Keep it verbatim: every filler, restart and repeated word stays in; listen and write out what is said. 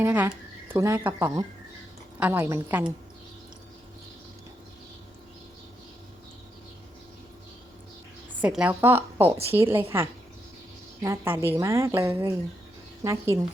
นะคะ ทูน่ากระป๋อง อร่อยเหมือนกัน เสร็จแล้วก็โปะชีสเลยค่ะ หน้าตาดีมากเลย น่ากิน